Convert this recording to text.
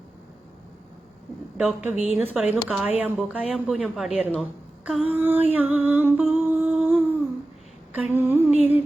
Doctor Venus പറയുന്നു കായാമ്പൂ. കായാമ്പൂ ഞാൻ പാടിയായിരുന്നോ? കായാമ്പൂ കണ്ണിൽ.